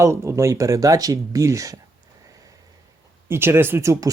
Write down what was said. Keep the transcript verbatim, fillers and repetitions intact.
Одної передачі більше. І через цю.